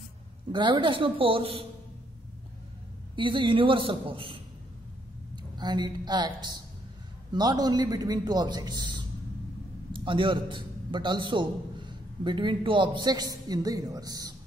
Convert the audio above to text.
Gravitational force is a universal force and it acts not only between two objects on the earth but also between two objects in the universe.